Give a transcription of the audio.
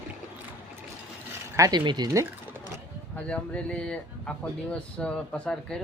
ખાટી મીઠી જ નહીં. આજે અમરેલી આખો દિવસ પસાર કર્યો.